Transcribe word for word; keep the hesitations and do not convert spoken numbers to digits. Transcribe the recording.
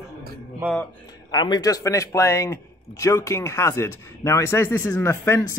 Mark. And we've just finished playing Joking Hazard. Now it says this is an offensive.